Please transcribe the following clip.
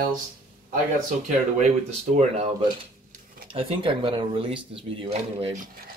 Else, I got so carried away with the store now, but I think I'm gonna release this video anyway.